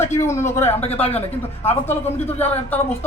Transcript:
কীভাবে উন্নত করে আমরা দাবি জানাই, কিন্তু আগরতলা কমিটি তো যারা তারা বুঝতে।